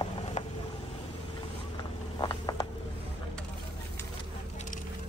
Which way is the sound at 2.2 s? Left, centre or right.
Centre.